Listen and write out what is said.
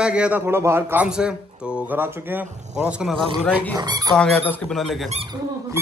मैं गया था थोड़ा बाहर काम से, तो घर आ चुके हैं और उसका नाराज हो रहा है कि कहाँ गया था उसके बिना लेके।